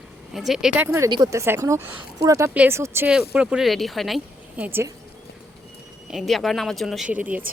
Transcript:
এই যে এটা এখনো রেডি করতেছে, এখনো পুরোটা প্লেস হচ্ছে পুরোপুরি রেডি হয় নাই। এই যে দিয়ে আবার নামার জন্য সিঁড়ি দিয়েছে।